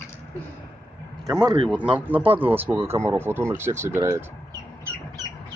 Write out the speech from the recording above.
Комары, вот нападало сколько комаров, вот он их всех собирает.